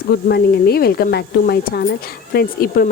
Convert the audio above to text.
Good morning అండి, welcome back to my channel. Friends, ఇప్పుడు.